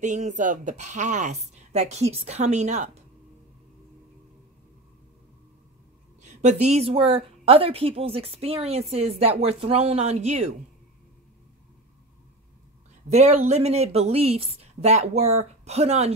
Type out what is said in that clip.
Things of the past that keeps coming up. But these were other people's experiences that were thrown on you. Their limited beliefs that were put on